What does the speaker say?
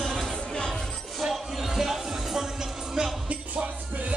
Mouth. Talking down to the burning up his mouth. He can try to spit it.